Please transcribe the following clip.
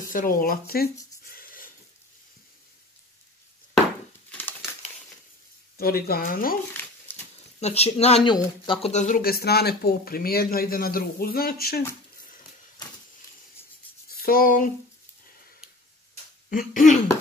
Se rolati. Origano. Znači na nju, tako da s druge strane poprimi. Jedna ide na drugu, znači. Sol.